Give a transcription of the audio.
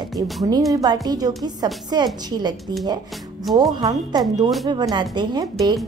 भुनी हुई बाटी जो कि सबसे अच्छी लगती है वो हम तंदूर पे बनाते हैं। बेक्ड।